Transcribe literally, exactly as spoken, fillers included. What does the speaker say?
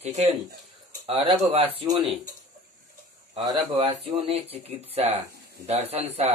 ठीक है। अरब वासियों ने अरब वासियों ने चिकित्सा, दर्शन।